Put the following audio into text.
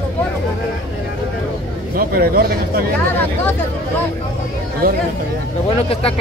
No, pero el orden está bien. Cada cosa en su lugar. El orden está bien. Lo bueno es que está